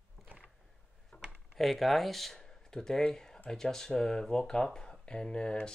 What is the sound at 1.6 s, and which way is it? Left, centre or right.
Speech, centre.